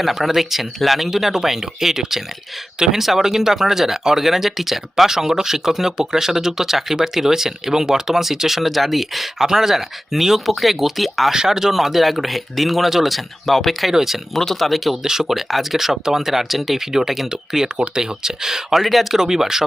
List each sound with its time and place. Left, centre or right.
0.0 s speech: centre
11.3 s speech: centre
14.3 s speech: centre
15.0 s speech: centre
18.8 s speech: centre
19.2 s speech: centre